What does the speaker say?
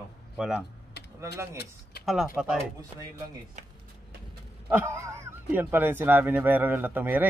Walang. Walang langis. Hala, patay. Paubos na yung langis. Yan pala yung sinabi ni Bay Ruel na tumirik.